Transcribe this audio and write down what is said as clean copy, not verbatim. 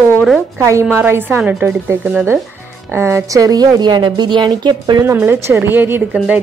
ചോറ് കൈമ റൈസാണ് കേട്ടോ എടുത്തേക്കുന്നത്. ചെറിയ അരിയാണ്. ബിരിയാണിക്ക് എപ്പോഴും നമ്മൾ ചെറിയ അരി എടുക്കുന്നത്.